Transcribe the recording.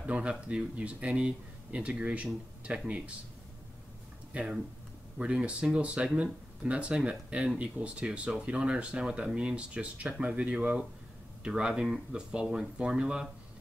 Don't have to use any integration techniques. And we're doing a single segment, and that's saying that n equals 2. So if you don't understand what that means, just check my video out deriving the following formula.